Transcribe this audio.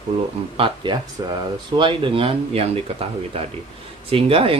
ya, sesuai dengan yang diketahui tadi. Sehingga yang